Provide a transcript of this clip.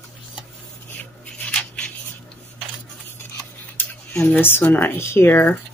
And this one right here.